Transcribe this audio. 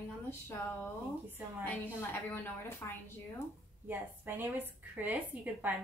On the show. Thank you so much. And you can let everyone know where to find you. Yes, my name is Chris. You can find